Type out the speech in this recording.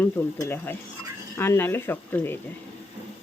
তুলতুলে হয়, আর নাহলে শক্ত হয়ে যায়।